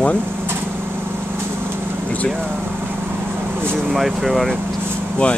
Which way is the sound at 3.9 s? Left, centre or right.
Centre.